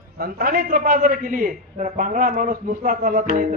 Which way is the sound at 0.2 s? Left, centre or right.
Right.